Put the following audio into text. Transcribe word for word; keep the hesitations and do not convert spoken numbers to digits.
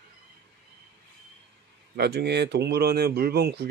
나중에 동물원에 물범 구경.